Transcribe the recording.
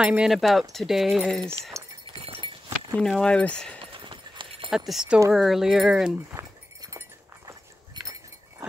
I'm in about today is, you know, I was at the store earlier and